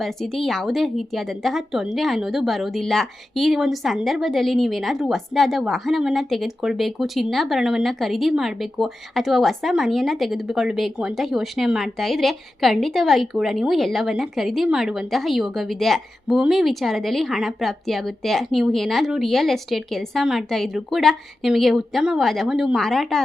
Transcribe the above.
ಪರಿಸ್ಥಿತಿ, ಯಾವುದೇ ರೀತಿಯಾದಂತಹ ತೊಂದರೆ ಅನ್ನೋದು ಬರೋದಿಲ್ಲ. ಈ ಒಂದು ಸಂದರ್ಭದಲ್ಲಿ ನೀವೇನಾದರೂ ಹೊಸದಾದ ವಾಹನವನ್ನು ತೆಗೆದುಕೊಳ್ಬೇಕು, ಚಿನ್ನಾಭರಣವನ್ನು ಖರೀದಿ ಮಾಡಬೇಕು ಅಥವಾ ಹೊಸ ಮನೆಯನ್ನು ತೆಗೆದುಕೊಳ್ಬೇಕು ಅಂತ ಯೋಚನೆ ಮಾಡ್ತಾ ಇದ್ದರೆ ಖಂಡಿತವಾಗಿ ಕೂಡ ನೀವು ಎಲ್ಲವನ್ನ ಖರೀದಿ ಮಾಡುವಂತಹ ಯೋಗವಿದೆ. ಭೂಮಿ ವಿಚಾರದಲ್ಲಿ ಹಣ ಪ್ರಾಪ್ತಿಯಾಗುತ್ತೆ. ನೀವು ಏನಾದರೂ ರಿಯಲ್ ಎಸ್ಟೇಟ್ ಕೆಲಸ ಮಾಡ್ತಾ ಇದ್ರೂ ಕೂಡ ನಿಮಗೆ ಉತ್ತಮವಾದ ಒಂದು ಮಾರಾಟ.